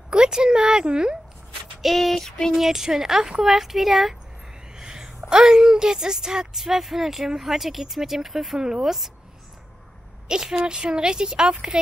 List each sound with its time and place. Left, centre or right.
0.1 s speech: centre
1.8 s a sound: centre
2.5 s speech: centre
4.7 s a sound: centre
5.3 s speech: centre
10.2 s speech: centre